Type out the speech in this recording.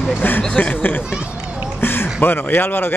Eso seguro. Bueno, y Álvaro, ¿qué?